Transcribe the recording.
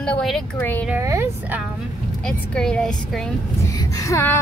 On the way to Graeter's, it's great ice cream.